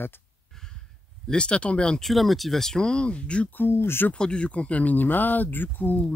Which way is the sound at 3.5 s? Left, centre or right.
Left.